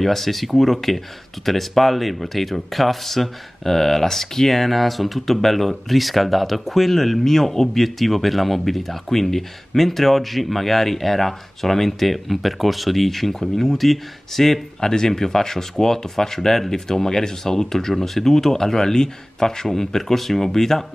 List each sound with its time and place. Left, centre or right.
0.0 s speech: centre